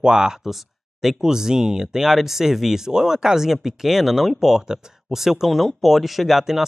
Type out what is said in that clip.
quartos, tem cozinha, tem área de serviço, ou é uma casinha pequena, não importa. O seu cão não pode chegar a ter